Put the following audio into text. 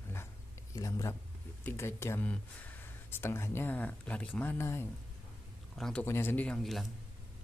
Lah, hilang berapa? 3 jam setengahnya lari kemana? Orang tokonya sendiri yang bilang.